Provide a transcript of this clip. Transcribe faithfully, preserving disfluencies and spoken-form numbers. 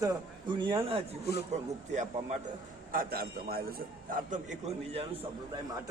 દુનિયાના જીવોને પણ મુક્તિ આપવા માટે આ તારતમ આવેલો છે. તારતમ એકલો નિજાનંદ સંપ્રદાય માટે.